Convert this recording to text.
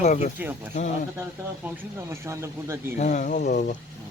Kimse yok başka. Ha. Arka tarafta var komşumuz ama şu anda burada değil. Ha, Allah Allah.